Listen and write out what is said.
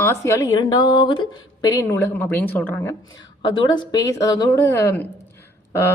ஆசியாவில் இரண்டாவது பெரிய நூலகம் அப்படின்னு சொல்கிறாங்க. அதோட ஸ்பேஸ், அதோட.